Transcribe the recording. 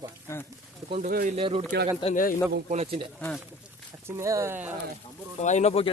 ಹಿಡ್ಕೊಂಡು ಇಲ್ಲೇ ರೂಟ್ ಕೇಳಕಂತಂದೆ. ಇನ್ನೊಬ್ಬ ಫೋನ್ ಹಚ್ಚಿದೆ. ಹಚ್ಚಿದೆ, ಇನ್ನೊಬ್ಬ.